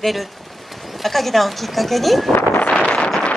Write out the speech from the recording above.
れる赤城団をきっかけに。